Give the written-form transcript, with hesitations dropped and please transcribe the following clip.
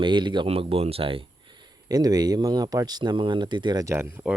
Mahilig ako mag-bonsai. Anyway, yung mga parts na mga natitira dyan or